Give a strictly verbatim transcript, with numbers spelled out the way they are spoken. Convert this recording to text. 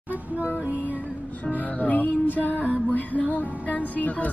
不爱人，是不是？练习遗落，但是怕。